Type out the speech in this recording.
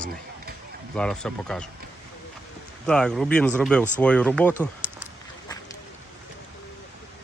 Зараз все покажу. Так, Рубін зробив свою роботу.